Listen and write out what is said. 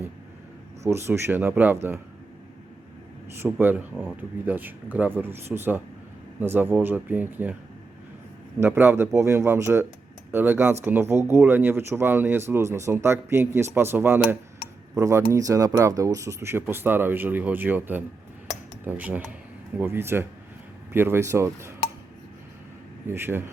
W Ursusie, naprawdę. Super. O, tu widać grawer Ursusa na zaworze, pięknie. Naprawdę powiem Wam, że elegancko, no w ogóle niewyczuwalny jest luz. No są tak pięknie spasowane prowadnice, naprawdę Ursus tu się postarał, jeżeli chodzi o ten. Także głowice pierwszej sort. Je się.